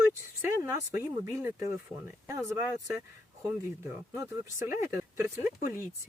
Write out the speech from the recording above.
Все на свої мобільні телефони. Я називаю це home video. Ну, от ви представляєте, працівник поліції.